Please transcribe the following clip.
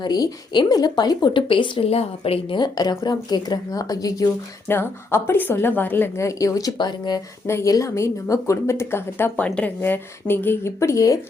மாதிரி என் மேல பழி போட்டு பேசுறல அப்படின்னு ரகுராம் கேட்குறாங்க. ஐயோ, நான் அப்படி சொல்ல வரலங்க, யோசிச்சு பாருங்க, நான் எல்லாமே நம்ம குடும்பத்துக்காகத்தான் பண்றேங்க. நீங்க இப்படியே